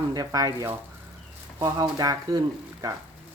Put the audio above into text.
แต่ฝ่ายเดียว พอเฮาด่าคืนก็